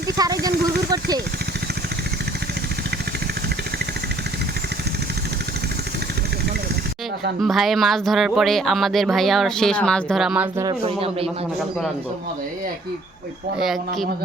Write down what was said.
আরেকজন ঘুরঘুর করছে। ভাই মাছ ধরার পরে আমাদের ভাইয়া শেষ মাছ ধরার পরে আমরা এই মাছগুলো একই।